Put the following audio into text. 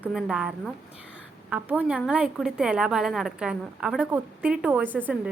ക്കുന്നുണ്ടായിരുന്നു. അപ്പോൾ ഞങ്ങൾ അതിൽക്കൂടി തേലാബാല നടക്കായിരുന്നു. അവിടെയൊക്കെ ഒത്തിരി ടോയ്സസ് ഉണ്ട്.